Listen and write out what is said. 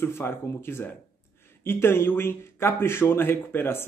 Surfar como quiser. Ethan Ewing caprichou na recuperação.